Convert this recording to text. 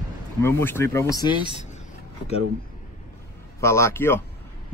Como eu mostrei para vocês, eu quero falar aqui, ó.